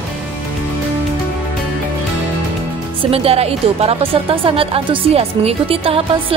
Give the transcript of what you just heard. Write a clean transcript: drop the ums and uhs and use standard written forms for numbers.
Sementara itu, para peserta sangat antusias mengikuti tahapan.